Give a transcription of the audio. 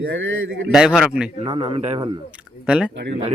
Driver আপনি? না না, আমি ড্রাইভার না। তাহলে?